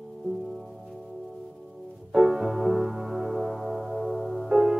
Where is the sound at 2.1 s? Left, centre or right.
Centre.